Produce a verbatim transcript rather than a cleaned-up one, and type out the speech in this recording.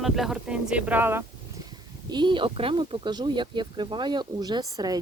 Для гортензії брала. І окремо покажу, як я вкриваю уже середню.